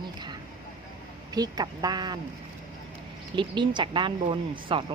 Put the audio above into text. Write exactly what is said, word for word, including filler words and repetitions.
นี่ค่ะ พลิกกลับด้าน ริบบิ้นจากด้านบนสอดลง